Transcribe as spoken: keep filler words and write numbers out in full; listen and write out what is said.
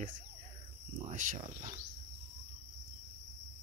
माशाअल्लाह।